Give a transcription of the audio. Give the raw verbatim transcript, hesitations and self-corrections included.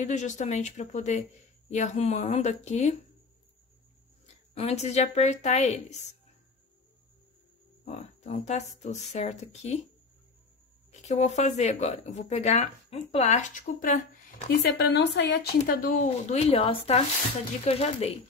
Justamente pra poder ir arrumando aqui antes de apertar eles. Ó, então tá tudo certo aqui. O que que eu vou fazer agora? Eu vou pegar um plástico pra... Isso é pra não sair a tinta do, do ilhós, tá? Essa dica eu já dei.